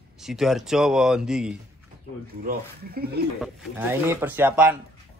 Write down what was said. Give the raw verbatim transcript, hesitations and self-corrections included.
Sidoarjo apa ndi iki? Nah, ini persiapan.